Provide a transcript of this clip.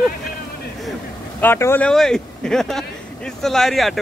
हटो ले ओए। इस चला रही हट।